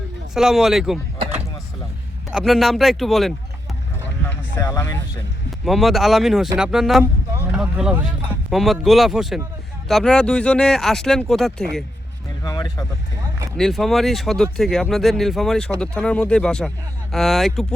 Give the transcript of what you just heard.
সালামু আলাইকুম। ওয়ালাইকুম আসসালাম। আপনার নামটা একটু বলেন। আমার নাম হচ্ছে আলামিন হোসেন। মোহাম্মদ আলামিন হোসেন। আপনার নাম? মোহাম্মদ গোলাপ হোসেন। মোহাম্মদ গোলাপ হোসেন। তো আপনারা দুইজনে আসলেন কোথার থেকে? নীলফামারী সদর থেকে। নীলফামারী সদর থেকে। আপনাদের নীলফামারী সদর থানার মধ্যেই বাসা। একটু।